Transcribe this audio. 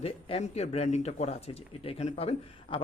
এমকে ব্র্যান্ডিংটা করা আছে, যে এটা এখানে পাবেন। আবার।